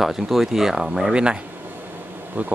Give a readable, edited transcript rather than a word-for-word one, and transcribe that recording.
Sở chúng tôi thì ở mé bên này tôi có.